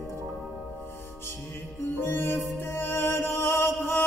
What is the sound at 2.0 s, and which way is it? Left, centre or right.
Music, left.